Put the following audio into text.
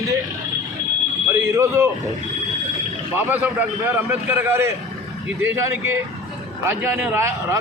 మరి ఈరోజు Babasaheb doctor BR Ambedkar గారి ఈ దేశానికి రాజ్యాన్ని.